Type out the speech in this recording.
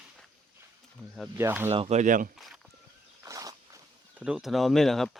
นี่ครับหญ้าของเราก็ยังทะนุถนอมนี่แหละครับ